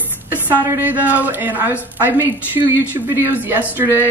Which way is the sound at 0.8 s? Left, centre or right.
Right.